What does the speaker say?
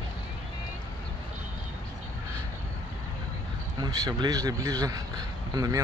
Мы все ближе и ближе к монументу.